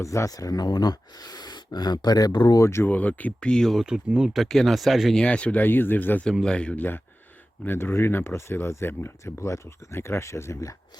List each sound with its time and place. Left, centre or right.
0.0 s speech: left
2.6 s speech: left
2.8 s speech: left
3.8 s speech: centre
4.4 s speech: centre
5.1 s speech: centre
6.4 s speech: centre
7.6 s speech: left